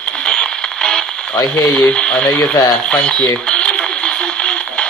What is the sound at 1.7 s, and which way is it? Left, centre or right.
Speech, left.